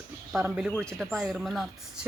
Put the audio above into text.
പറമ്പിൽ കുഴിച്ചിട്ട് പയറുമ്പോൾ നിറച്ച്.